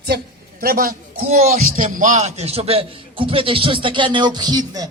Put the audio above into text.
Це треба кошти мати, щоб купити щось таке необхідне.